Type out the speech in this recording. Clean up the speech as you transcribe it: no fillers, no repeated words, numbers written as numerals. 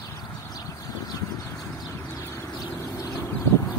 (no speech)